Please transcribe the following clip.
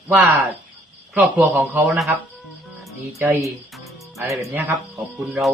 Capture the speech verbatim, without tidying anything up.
ว่าครอบครัวของเขานะครับ ดีใจ อะไรแบบนี้ครับ ขอบคุณเรา